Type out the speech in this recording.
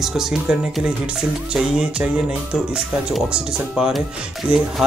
इसको सील करने के लिए हीट सील चाहिए ही चाहिए, नहीं तो इसका जो ऑक्सीडेशन पावर है ये